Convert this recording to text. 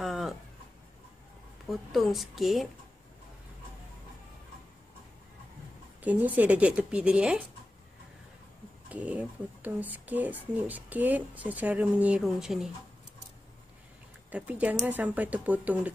Potong sikit. Okey, ni saya dah jahit tepi tadi eh. Okey, potong sikit, snip sikit secara menyerong macam ni. Tapi jangan sampai terpotong.